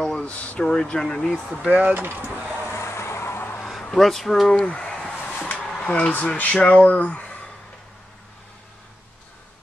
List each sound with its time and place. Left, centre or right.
0.2 s speech: left
0.7 s speech: centre
1.7 s speech: right
2.0 s speech: right
2.6 s vehicle: left
3.9 s speech: centre
4.6 s a sound: centre
5.4 s speech: left